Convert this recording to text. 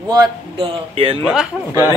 What the? Yan.